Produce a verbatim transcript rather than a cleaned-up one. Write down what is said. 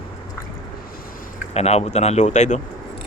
Kaya naabot na ng low tide oh.